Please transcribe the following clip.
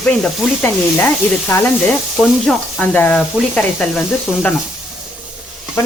இப்போ இந்த புளி தண்ணியில் இது கலந்து கொஞ்சம் அந்த புளி கரைசல் வந்து சுண்டணும். இப்போ